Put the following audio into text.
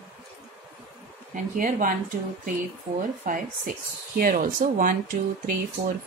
And here 1, 2, 3, 4, 5, 6. Here also 1, 2, 3, 4,